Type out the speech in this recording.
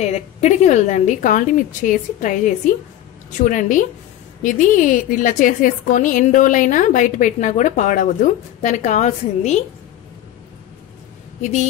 ఎక్కడికి వెళ్ళదండి. కావాలంటే మీరు చేసి ట్రై చేసి చూడండి. ఇది ఇలా చేసేసుకొని ఎన్ని రోజులైనా బయట పెట్టినా కూడా పాడవదు. దానికి కావాల్సింది ఇది.